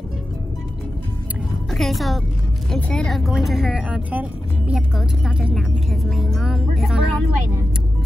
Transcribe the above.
Okay, so instead of going to her tent, we have to go to the doctor's now because my mom is on the way now.